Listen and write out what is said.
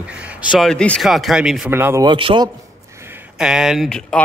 So this car came in from another workshop, and I